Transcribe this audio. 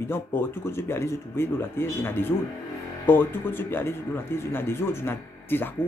Evidan, partou kot zot pe ale, zot trouve lor later, ena dezord. Partou kot zot pe ale lor later, ena dezord, ena dezakor.